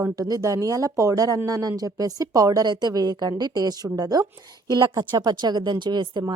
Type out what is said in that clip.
ఉంటుంది. ధనియాల పౌడర్ అన్నానని చెప్పేసి పౌడర్ అయితే వేయకండి, టేస్ట్ ఉండదు. ఇలా కచ్చపచ్చగా దంచి వేస్తే.